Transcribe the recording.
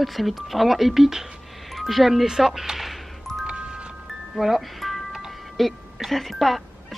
Ça va être vraiment épique. J'ai amené ça. Voilà. Et ça, c'est pas.